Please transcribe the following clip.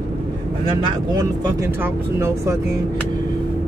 And I'm not going to fucking talk to no fucking